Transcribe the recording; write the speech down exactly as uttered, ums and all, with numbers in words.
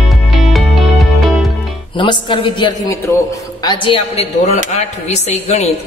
નમસ્કાર વિદ્યાર્થી મિત્રો, આજે આપણે ધોરણ આઠ વિષય ગણિત.